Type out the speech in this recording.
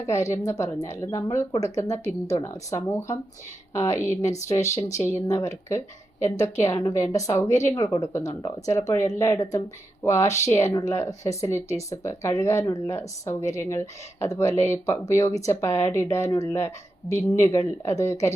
കാര്യം എന്ന് പറഞ്ഞാൽ നമ്മൾ കൊടുക്കുന്ന പിന്തുണ, സമൂഹം ഈ മെൻസ്ട്രേഷൻ ചെയ്യുന്നവർക്ക് എന്തൊക്കെയാണ് വേണ്ട സൗകര്യങ്ങൾ കൊടുക്കുന്നുണ്ടോ? ചിലപ്പോൾ എല്ലായിടത്തും വാഷ് ചെയ്യാനുള്ള ഫെസിലിറ്റീസ്, കഴുകാനുള്ള സൗകര്യങ്ങൾ, അതുപോലെ ഉപയോഗിച്ച പാഡിടാനുള്ള ബിന്നുകൾ, അത്.